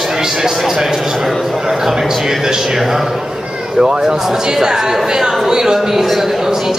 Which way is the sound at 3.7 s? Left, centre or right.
Right.